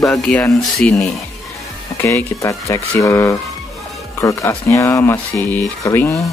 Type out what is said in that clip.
Bagian sini. Oke, kita cek seal kruk asnya masih kering.